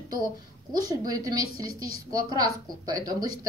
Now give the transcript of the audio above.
То кушать будет иметь стилистическую окраску, поэтому обычно.